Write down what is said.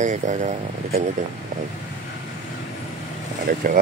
Cho cái chân. Để sửa.